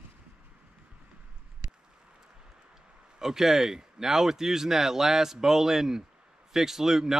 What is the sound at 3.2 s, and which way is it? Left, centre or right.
Speech, centre.